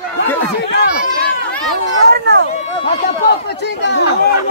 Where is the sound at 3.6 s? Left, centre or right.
Left.